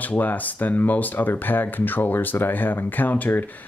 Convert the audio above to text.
Less than most other pad controllers that I have encountered.